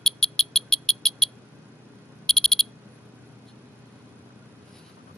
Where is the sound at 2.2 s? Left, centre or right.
Centre.